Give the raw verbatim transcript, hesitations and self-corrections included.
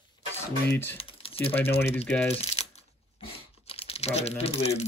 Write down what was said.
Sweet. See if I know any of these guys. Probably not. Can't believe.